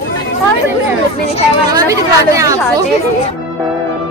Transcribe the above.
हमने पूरा लुक नहीं दिखाया, मैं अपना पूरा लुक दिखाते हैं।